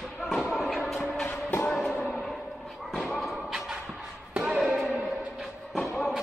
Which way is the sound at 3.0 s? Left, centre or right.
Centre.